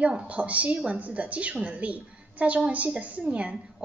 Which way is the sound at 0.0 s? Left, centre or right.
Right.